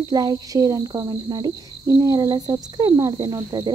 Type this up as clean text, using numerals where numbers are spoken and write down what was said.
Like, share and comment ಮಾಡಿ. ಇನ್ನು ಯಾರೆಲ್ಲ ಸಬ್ಸ್ಕ್ರೈಬ್ ಮಾಡದೆ ನೋಡ್ತಾ ಇದ್ದೀರಾ.